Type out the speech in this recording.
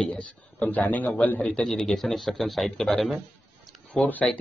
तो हम जानेंगे world heritage irrigation instruction site के बारे में। 4 साइट।